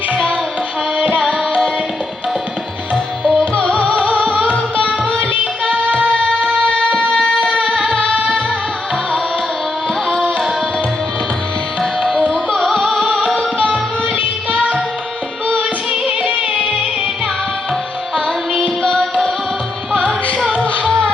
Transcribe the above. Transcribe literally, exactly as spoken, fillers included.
সাহারায়। ওগো কমলিকা, ওগো কমলিকা, বুঝিলে না আমি কত অসহায়।